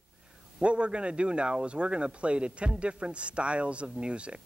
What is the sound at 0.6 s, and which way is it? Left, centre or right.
Speech, centre.